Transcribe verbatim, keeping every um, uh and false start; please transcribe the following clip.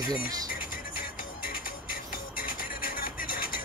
Canciones.